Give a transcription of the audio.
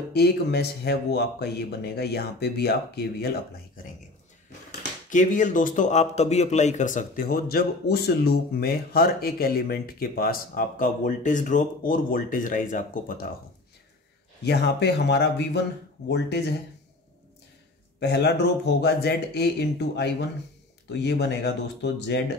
एक मैश है वो आपका ये बनेगा, यहाँ पे भी आप KVL apply करेंगे। KVL दोस्तों आप तभी अप्लाई कर सकते हो जब उस लूप में हर एक एलिमेंट के पास आपका वोल्टेज ड्रॉप और वोल्टेज राइज आपको पता हो। यहाँ पे हमारा V1 voltage है, पहला ड्रॉप होगा ZA into I1, तो ये बनेगा दोस्तों Z।